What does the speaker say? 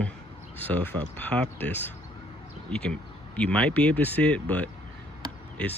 So if I pop this, you might be able to see it, but it's